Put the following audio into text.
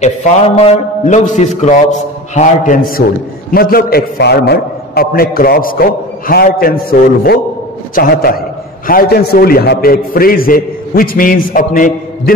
A farmer loves his crops heart and soul, मतलब एक farmer अपने क्रॉप्स को heart and soul वो चाहता है। Heart and soul यहां पे एक फ्रेज है which means अपने दिल।